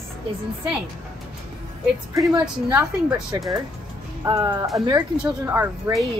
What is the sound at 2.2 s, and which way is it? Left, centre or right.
Speech, centre.